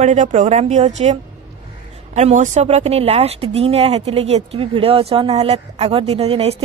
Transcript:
ପଢ଼ିର programme ବି ଅଛେ। ଆର୍ ମହୋତ୍ସବର କିନି ଲାଷ୍ଟ ଦିନ ଏ, ହେଥିଲାଗି ଏତ୍କି ବି ଭିଡ଼ ଅଛନ୍, ନାହେଲେ ଆଗର ଦିନ ଯେନ୍ ଆସିଥିଲେ।